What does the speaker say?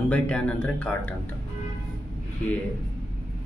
One by tan ಅಂದರೆ ಕಾಟ್ ಅಂತ. A.